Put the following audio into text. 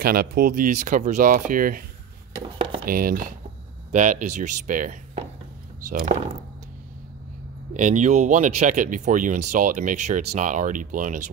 kind of pull these covers off here, and that is your spare. And you'll want to check it before you install it to make sure it's not already blown as